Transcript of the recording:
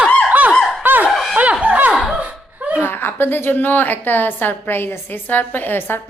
আপনাদের জন্য একটা সারপ্রাইজ আছে। সারপ্রাইজ।